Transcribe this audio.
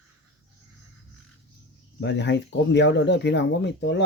บัดนี้ให้กลมเดียวเด้อพี่น้องว่ามีตัวร